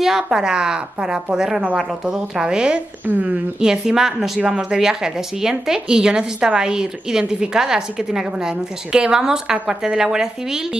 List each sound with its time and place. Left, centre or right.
0.0 s a woman's voice: centre
3.1 s speech: right
3.5 s a woman's voice: centre